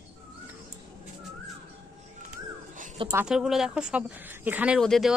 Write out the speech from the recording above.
তো পাথরগুলো দেখো সব এখানে রোদে দেওয়া।